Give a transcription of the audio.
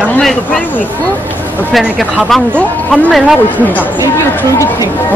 양말도 팔고 있고 옆에는 이렇게 가방도 판매를 하고 있습니다. 여기가 졸기팅.